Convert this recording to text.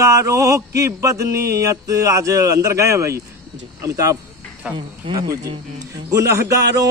गुनहगारों की बदनीयत, आज अंदर गए हैं भाई अमिताभ ठाकुर जी। गुनहगारों।